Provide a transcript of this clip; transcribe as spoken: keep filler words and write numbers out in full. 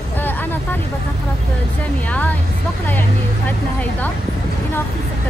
أنا طالبه كنقرا في الجامعة، سبق لها يعني وقعتنا هيدا، حنا واقفين.